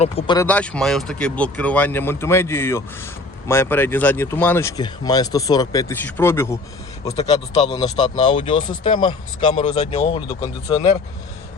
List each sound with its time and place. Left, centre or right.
0.0 s speech: centre
0.4 s speech: centre
7.1 s speech: left